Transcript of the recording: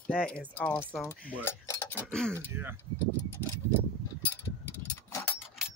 That is awesome. But yeah.